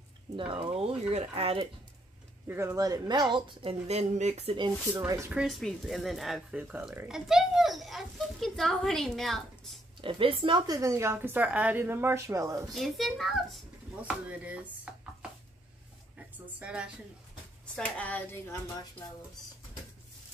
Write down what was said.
No, you're going to add it. You're going to let it melt and then mix it into the Rice Krispies and then add food coloring. I think it's already melted. If it's melted, then y'all can start adding the marshmallows. Is it melt? Most of it is. Alright, so start adding our marshmallows.